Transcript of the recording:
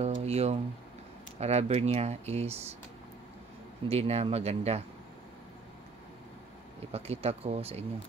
Yung rubber niya is hindi na maganda. Ipakita ko sa inyo.